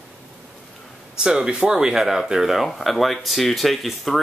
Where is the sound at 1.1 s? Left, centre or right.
Centre.